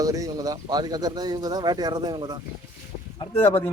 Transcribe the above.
இவங்க தான் பாதுகாக்கிறதும் இவங்க தான், வேட்டையாடுறதும் இவங்க தான். அடுத்ததாக பார்த்தீங்கன்னா.